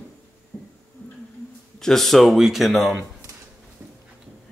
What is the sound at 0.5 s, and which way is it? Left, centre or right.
Music, left.